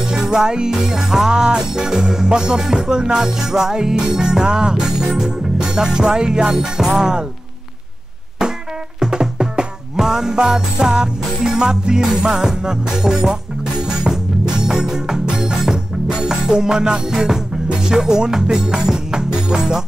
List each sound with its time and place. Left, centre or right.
0.0 s music: centre
8.4 s music: centre